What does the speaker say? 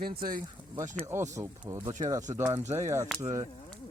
Więcej właśnie osób dociera, czy do Andrzeja, czy